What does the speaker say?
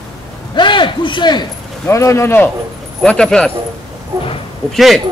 Hé, couché! Non, non, non, non. Va à ta place. Au pied.